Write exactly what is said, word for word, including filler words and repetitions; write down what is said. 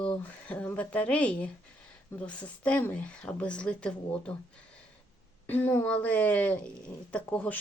Батареї, до системи, аби злити воду. Ну, але такого.